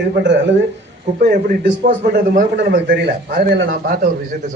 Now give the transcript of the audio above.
இது பண்றது அல்லது குப்பையை எப்படி டிஸ்போஸ் பண்றது முதற்கொண்டு நமக்கு தெரியல. மதுரையில் நான் பார்த்த ஒரு விஷயத்தை.